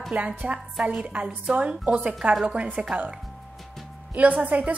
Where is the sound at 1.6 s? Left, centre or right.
Right.